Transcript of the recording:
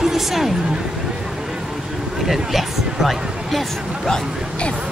The same. They go left, right, left, right, left.